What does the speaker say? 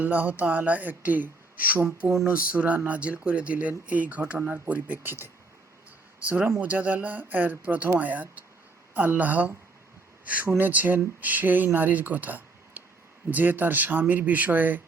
আল্লাহ তাআলা একটি সম্পূর্ণ সূরা নাজিল করে দিলেন এই ঘটনার পরিপ্রেক্ষিতে। সূরা মুজাদালা এর প্রথম আয়াত, আল্লাহ শুনেছেন সেই নারীর কথা যে তার স্বামীর বিষয়ে।